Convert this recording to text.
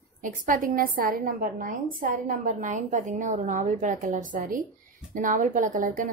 Next பார்த்தீங்கன்னா saree number 9. Saree number 9 பார்த்தீங்கன்னா ஒரு நாவல் பழ கலர் saree. இந்த நாவல் பழ கலருக்கு அந்த